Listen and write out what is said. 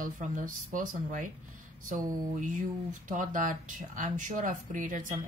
From this person, right? So you thought that I'm sure I've created some